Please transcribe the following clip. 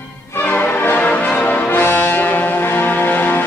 (no speech)